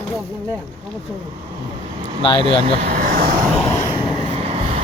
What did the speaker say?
แรงๆ เขามาส่ง หลายเดือนอยู่